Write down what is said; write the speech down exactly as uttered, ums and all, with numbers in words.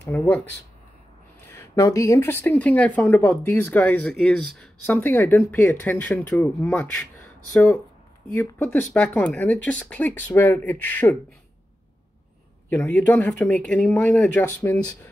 And it works. Now, the interesting thing I found about these guys is something I didn't pay attention to much. So you put this back on and it just clicks where it should. You know, you don't have to make any minor adjustments.